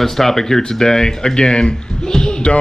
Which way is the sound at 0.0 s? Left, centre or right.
Centre.